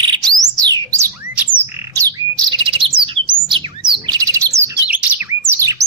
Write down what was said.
(no speech)